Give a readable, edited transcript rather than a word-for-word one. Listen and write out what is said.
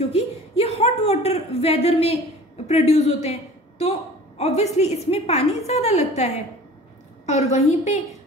क्योंकि ये hot water weather में प्रोड्यूस होते हैं, तो ऑब्वियसली इसमें पानी ज़्यादा लगता है। और वहीं पे